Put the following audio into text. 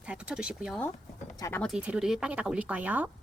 잘 붙여주시고요. 자, 나머지 재료를 빵에다가 올릴 거예요.